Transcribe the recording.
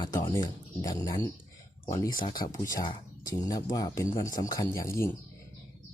ต่อเนื่อง ดังนั้น วันวิสาขบูชาจึงนับว่าเป็นวันสำคัญอย่างยิ่ง